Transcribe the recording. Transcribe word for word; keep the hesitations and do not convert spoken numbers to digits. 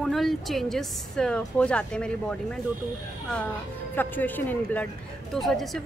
Hormonal changes हो जाते हैं मेरी बॉडी में due to fluctuation in blood, तो उस वजह से।